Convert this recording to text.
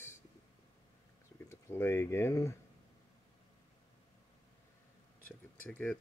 So we get to play again. Check a ticket.